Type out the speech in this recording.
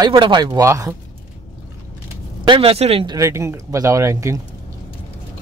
5/5, वाह। वैसे रेटिंग बताओ, रैंकिंग।